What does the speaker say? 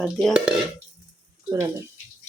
দিয়া করে।